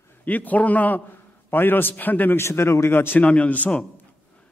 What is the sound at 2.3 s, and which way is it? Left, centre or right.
Speech, left.